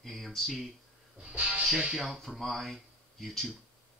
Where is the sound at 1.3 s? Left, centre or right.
Centre.